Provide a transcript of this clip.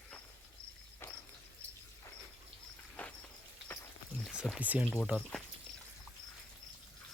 Sufficient water.